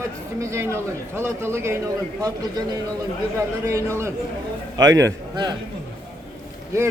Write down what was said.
Domatesimiz aynalın, salatalık aynalın, patlıcan aynalın, biberler aynalın. Aynen. He.